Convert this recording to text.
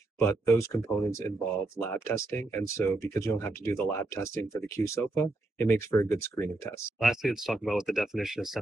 But those components involve lab testing. And so because you don't have to do the lab testing for the qSOFA, it makes for a good screening test. Lastly, let's talk about what the definition of